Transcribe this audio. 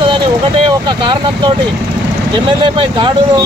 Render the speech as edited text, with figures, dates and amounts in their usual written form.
ఒకటే ఒక కారణంతో ఎమ్మెల్యేపై దాడులు.